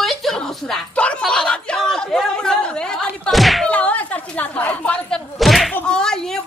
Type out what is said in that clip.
चल घुसरा। तोर मारा दिया। ए बुढ़ऊ, ए तनी पानी पिलाओ, एकर चिल्लात। आ ये।